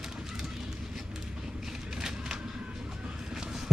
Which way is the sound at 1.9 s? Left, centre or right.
Centre.